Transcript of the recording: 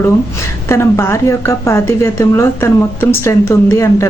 తన భార్య యొక్క పాతివ్రత్యంలో తన మొత్తం స్ట్రెంగ్త్ ఉంది అంటారు.